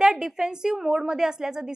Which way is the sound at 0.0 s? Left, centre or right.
Centre.